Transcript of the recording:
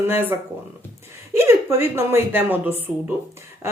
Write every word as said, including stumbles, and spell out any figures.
Незаконно. І, відповідно, ми йдемо до суду.